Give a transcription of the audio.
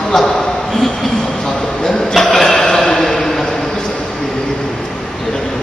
Lah satu-satu dan cerita satu-satu di eliminasi itu seperti itu.